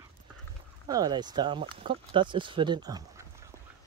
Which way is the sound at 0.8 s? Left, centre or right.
Centre.